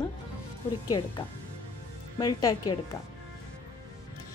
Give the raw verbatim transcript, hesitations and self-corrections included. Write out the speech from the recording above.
ഉരുക്കിയെടുക്കാം, മെൽട്ടാക്കിയെടുക്കാം.